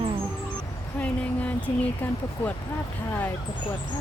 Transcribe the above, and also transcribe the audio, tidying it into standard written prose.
ภายในงานจะมีการประกวดภาพถ่าย ประกวดภา